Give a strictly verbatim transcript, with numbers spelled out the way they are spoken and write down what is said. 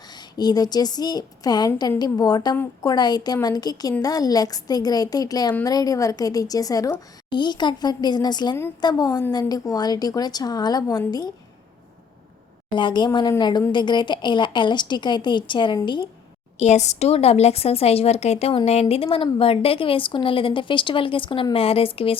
ఇది వచ్చేసి ప్యాంట్ అండి. బాటమ్ కూడా అయితే మనకి కింద లెగ్స్ దగ్గర అయితే ఇట్లా ఎంబ్రాయిడరీ వర్క్ అయితే ఇచ్చేసారు. ఈ cut work design అసలు ఎంత బాగుందండి, క్వాలిటీ కూడా చాలా బాగుంది. అలాగే మనం నడుము దగ్గర అయితే ఇలా ఎలాస్టిక్ అయితే ఇచ్చారండి. S to double X L size వరకు అయితే ఉన్నాయండి. ఇది మనం బర్త్డేకి వేసుకున్న, లేదంటే ఫెస్టివల్కి వేసుకున్న, మ్యారేజ్కి వేసుకున్న.